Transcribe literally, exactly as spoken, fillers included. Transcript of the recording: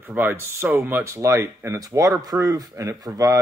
Provides so much light, and it's waterproof, and it provides